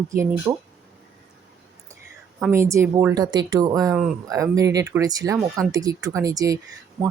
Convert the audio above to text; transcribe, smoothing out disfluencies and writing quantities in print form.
শুকিয়ে নিব। আমি যে বোলটাতে একটু মেরিনেট করেছিলাম ওখান থেকে একটুখানি যে।